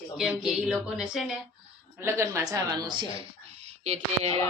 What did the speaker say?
કેમ કે એ લોકોને છે ને લગ્નમાં જવાનું છે એટલે.